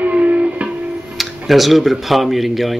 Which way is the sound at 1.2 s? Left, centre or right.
Centre.